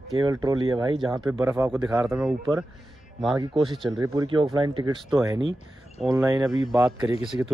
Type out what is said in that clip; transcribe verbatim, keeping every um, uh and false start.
केवल ट्रॉली है भाई, जहाँ पे बर्फ़ आपको दिखा रहा था मैं ऊपर, वहाँ की कोशिश चल रही है पूरी की। ऑफलाइन टिकट्स तो है नहीं, ऑनलाइन अभी बात करिए किसी के थ्रू।